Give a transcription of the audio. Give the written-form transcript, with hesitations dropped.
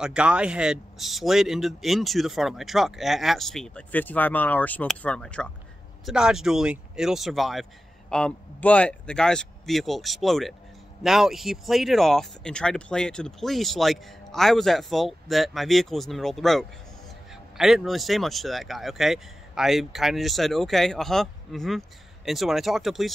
A guy had slid into the front of my truck at speed, like 55 mile an hour, smoked the front of my truck. It's a Dodge Dually. It'll survive. But the guy's vehicle exploded. Now, he played it off and tried to play it to the police like I was at fault that my vehicle was in the middle of the road. I didn't really say much to that guy, okay? I kind of just said, okay, uh-huh, mm-hmm. And so when I talked to a police